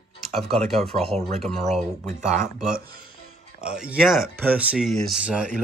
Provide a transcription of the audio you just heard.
I've got to go for a whole rigmarole with that, but yeah, Percy is, he